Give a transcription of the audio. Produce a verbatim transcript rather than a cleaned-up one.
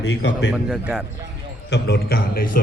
นี้ก็เป็น บรรยากาศ กำหนดการในส่วน